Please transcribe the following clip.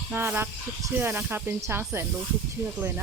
น่ารักทุกเชือกนะคะ เป็นช้างแสนรู้ทุกเชือกเลยนะ